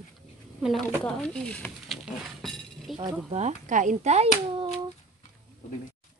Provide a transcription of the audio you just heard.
Manahugaan. O, diba? Kain tayo.